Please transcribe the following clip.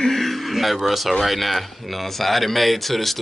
Hey, bro, so right now, you know what I'm saying? I done made it to the studio.